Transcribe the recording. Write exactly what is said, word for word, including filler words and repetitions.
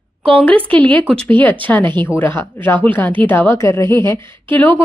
कांग्रेस के लिए कुछ भी अच्छा नहीं हो रहा। राहुल गांधी दावा कर रहे हैं कि लोग।